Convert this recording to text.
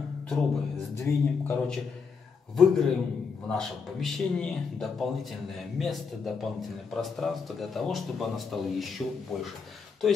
Трубы сдвинем, короче, выиграем в нашем помещении дополнительное место, дополнительное пространство для того, чтобы оно стало еще больше. То есть